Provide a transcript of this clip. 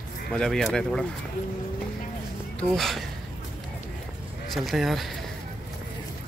मज़ा भी आ रहा है थोड़ा। तो चलते हैं यार।